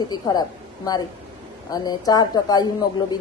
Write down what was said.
સ્થિતિ ખરાબ મારી અને 4% હિમોગ્લોબિન.